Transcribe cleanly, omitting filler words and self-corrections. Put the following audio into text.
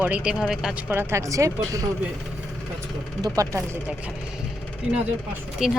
বডিতে ভাবে কাজ করা থাকছে। দোপাট্টাটা হবে কাজ করা। দোপাট্টা যে দেখেন। 3500।